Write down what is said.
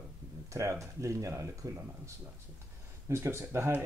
trädlinjerna eller kullarna eller sådär. Så nu ska vi se. Det här